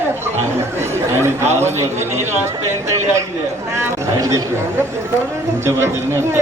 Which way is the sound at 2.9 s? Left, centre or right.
Right.